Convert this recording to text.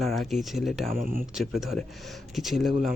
আগেই ছেলেটা আমার মুখ চেপে ধরে। কি ছেলেগুলো।